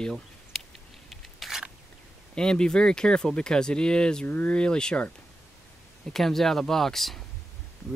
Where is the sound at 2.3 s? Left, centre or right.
Centre.